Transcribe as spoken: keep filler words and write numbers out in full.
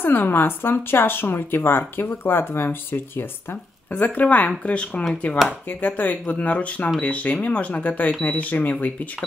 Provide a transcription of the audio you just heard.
Маслом чашу мультиварки выкладываем все тесто. Закрываем крышку мультиварки. Готовить буду на ручном режиме. Можно готовить на режиме выпечка.